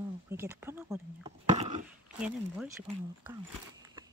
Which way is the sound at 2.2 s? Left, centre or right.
Centre.